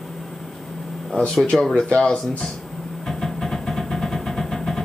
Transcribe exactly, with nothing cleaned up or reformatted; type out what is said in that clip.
I'll switch over to thousands.